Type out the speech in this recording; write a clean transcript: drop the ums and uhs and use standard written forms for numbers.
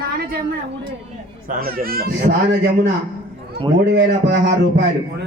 సాన జమున 3016 రూపాయలు.